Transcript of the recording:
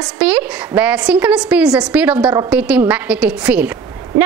Speed, where synchronous speed is the speed of the rotating magnetic field.